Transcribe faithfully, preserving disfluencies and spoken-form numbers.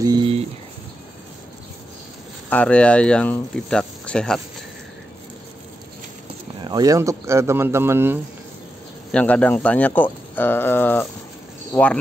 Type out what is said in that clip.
Area yang tidak sehat. Nah, oh ya, untuk eh, teman-teman yang kadang tanya kok eh, warna.